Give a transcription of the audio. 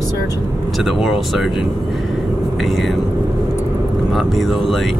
Surgeon. To the oral surgeon, and I might be a little late.